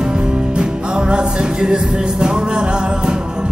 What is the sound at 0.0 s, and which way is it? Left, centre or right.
Music, centre.